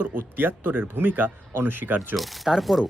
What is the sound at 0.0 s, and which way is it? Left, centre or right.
Speech, right.